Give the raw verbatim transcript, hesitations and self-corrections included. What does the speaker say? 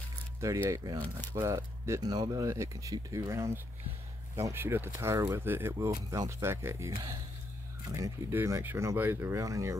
thirty-eight round. That's what I didn't know about it. It can shoot two rounds. Don't shoot at the tire with it. It will bounce back at you. I mean, if you do, make sure nobody's around and you're